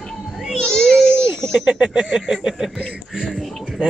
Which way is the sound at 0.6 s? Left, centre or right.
Centre.